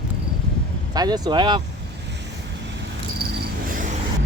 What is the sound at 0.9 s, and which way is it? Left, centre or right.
Speech, centre.